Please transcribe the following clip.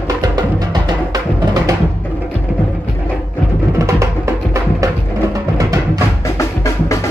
(no speech)